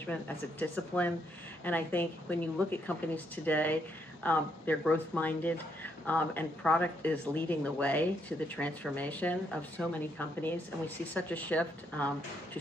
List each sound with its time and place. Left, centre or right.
0.0 s a woman's voice: centre